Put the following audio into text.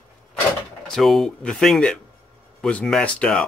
So the thing that was messed up.